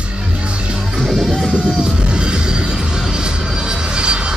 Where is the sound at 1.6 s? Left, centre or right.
Right.